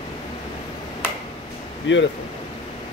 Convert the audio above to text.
Beautiful.